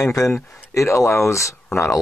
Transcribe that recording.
Kingpin. It allows, or not